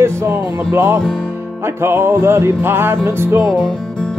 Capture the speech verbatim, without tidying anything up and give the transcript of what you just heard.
On the block. I called the department store.